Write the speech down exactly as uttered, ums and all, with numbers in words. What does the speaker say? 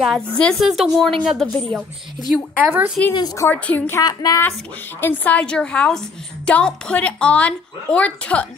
Guys, this is the warning of the video. If you ever see this cartoon cat mask inside your house, don't put it on or